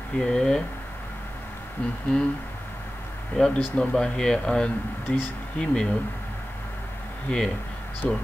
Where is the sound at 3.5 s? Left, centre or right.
Centre.